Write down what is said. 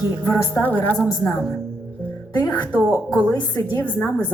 Виростали разом з нами, тих, хто колись сидів з нами.